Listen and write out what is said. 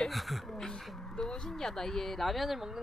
너무 신기하다. 이게 라면을 먹는.